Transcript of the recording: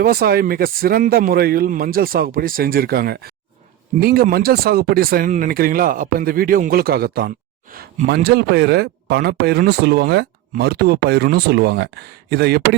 விவசாயி மிக சிறந்த முறையில் மஞ்சள் சாகுபடி செஞ்சுருக்காங்க. நீங்கள் மஞ்சள் சாகுபடி செய்யணும்னு நினைக்கிறீங்களா? அப்போ இந்த வீடியோ உங்களுக்காகத்தான். மஞ்சள் பயிரை பணப்பயிர்னு சொல்லுவாங்க, மருத்துவ பயிர்னு சொல்லுவாங்க. இதை எப்படி